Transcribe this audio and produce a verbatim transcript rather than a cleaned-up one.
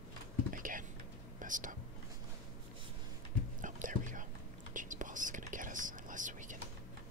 Again, messed up. Oh, there we go. Cheese Balls is gonna get us unless we can.